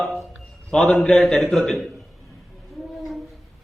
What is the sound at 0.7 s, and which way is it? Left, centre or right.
A man's voice, centre.